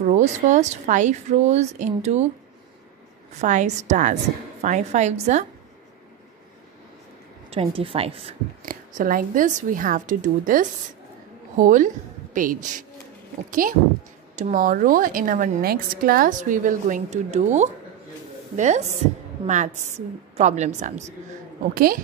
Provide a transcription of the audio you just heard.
Rows first, 5 rows into 5 stars. 5 fives are 25. So like this we have to do this whole page. Okay, tomorrow in our next class we will going to do this maths problem sums. Okay.